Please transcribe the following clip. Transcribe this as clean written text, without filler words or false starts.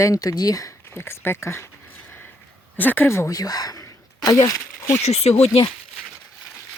День тоді, як спека, закриваю. А я хочу сьогодні.